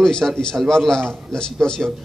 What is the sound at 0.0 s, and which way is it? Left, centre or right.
A man's voice, centre.